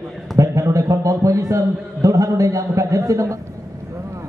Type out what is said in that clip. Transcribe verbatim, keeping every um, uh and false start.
मेनखान नोडे खन ball position दोढ़ा नोडे नाम का जर्सी नंबर।